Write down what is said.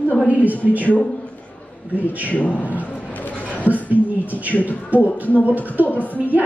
Навалились плечом. Горячо. По спине течет пот, но вот кто-то, смеясь,